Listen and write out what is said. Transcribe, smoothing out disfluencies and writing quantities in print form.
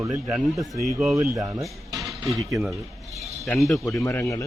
ഉള്ളിൽ രണ്ട് ശ്രീകോവിലാണ് ഇരിക്കുന്നത്. രണ്ട് കൊടിമരങ്ങൾ.